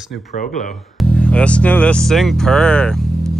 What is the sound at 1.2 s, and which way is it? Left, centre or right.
Speech, centre.